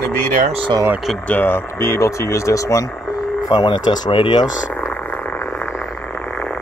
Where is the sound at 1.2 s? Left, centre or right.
Left.